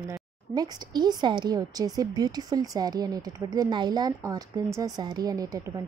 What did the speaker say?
Next ఈ శారీ వచ్చేసి beautiful sari అనేటటువంటిది, నైలాన్ ఆర్గన్జా శారీ అనేటటువంటి.